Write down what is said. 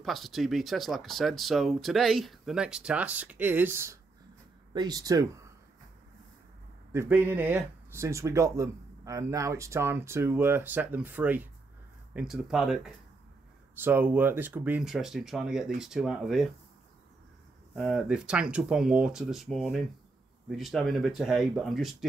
Passed the TB test, like I said. So today, the next task is these two. They've been in here since we got them, and now it's time to set them free into the paddock. So this could be interesting, trying to get these two out of here. They've tanked up on water this morning. They're just having a bit of hay, but I'm just